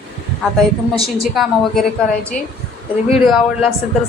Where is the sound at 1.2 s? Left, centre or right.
Centre.